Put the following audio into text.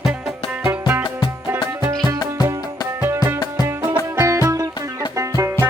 (no speech)